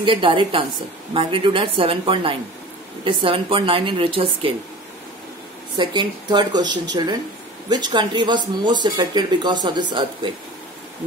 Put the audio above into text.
Get direct answer. Magnitude at 7.9. It is 7.9 in Richter scale. Third question, children. Which country was most affected because of this earthquake?